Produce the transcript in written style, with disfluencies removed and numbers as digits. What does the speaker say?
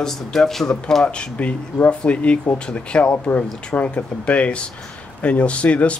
The depth of the pot should be roughly equal to the caliper of the trunk at the base, and you'll see this